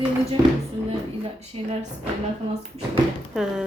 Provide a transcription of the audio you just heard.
Yanacak üstüne şeyler, spreyler falan sıkmıştık ya. Ha.